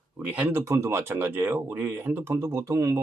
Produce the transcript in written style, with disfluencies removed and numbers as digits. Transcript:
우리 핸드폰도 마찬가지예요. 우리 핸드폰도 보통.